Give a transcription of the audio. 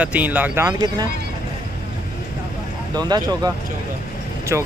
3 लाख। दांत कितने? दोंदा चौका? चौका।